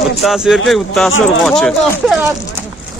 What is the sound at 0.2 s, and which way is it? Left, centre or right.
Speech, centre.